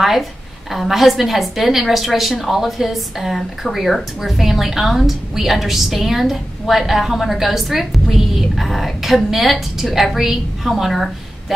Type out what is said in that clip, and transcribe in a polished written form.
My husband has been in restoration all of his career. We're family owned. We understand what a homeowner goes through. We commit to every homeowner.